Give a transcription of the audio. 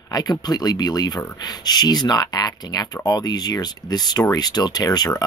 I completely believe her. She's not acting. After all these years, this story still tears her up.